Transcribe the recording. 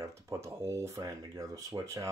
Have to put the whole fan together, switch out.